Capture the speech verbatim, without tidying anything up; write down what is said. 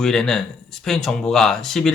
일에는 스페인 정부가 십일.